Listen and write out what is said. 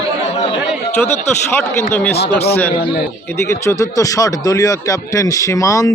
চতুর্থ শট কিন্তু মিস করছেন। এদিকে চতুর্থ শট দলীয় ক্যাপ্টেন সীমান্ত।